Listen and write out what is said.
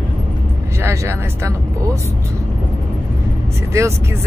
Já já nós está no posto. Se Deus quiser.